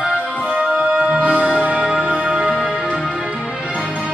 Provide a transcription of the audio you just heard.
(no speech)